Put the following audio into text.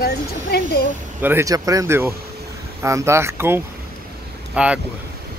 Agora a gente aprendeu. Agora a gente aprendeu a andar com água.